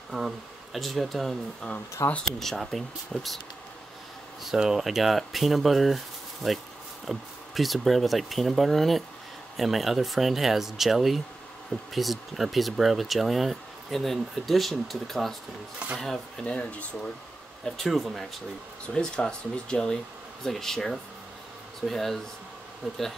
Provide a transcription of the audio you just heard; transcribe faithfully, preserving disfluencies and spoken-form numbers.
Um, I just got done um, costume shopping. Whoops. So I got peanut butter, like a piece of bread with like peanut butter on it, and my other friend has jelly, a piece of, or a piece of bread with jelly on it. And then, in addition to the costumes, I have an energy sword. I have two of them actually. So his costume, he's jelly. He's like a sheriff. So he has like a